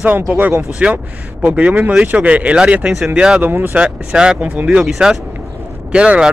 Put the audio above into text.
Un poco de confusión, porque yo mismo he dicho que el área está incendiada, todo el mundo se ha confundido quizás. Quiero aclarar.